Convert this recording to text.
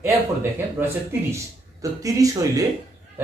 এরপর দেখেন রয়েছে 30। তো 30 হইলে